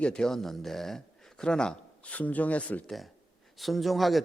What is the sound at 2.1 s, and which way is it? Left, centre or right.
Speech, left.